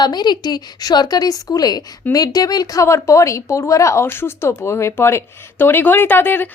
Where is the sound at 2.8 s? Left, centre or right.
Left.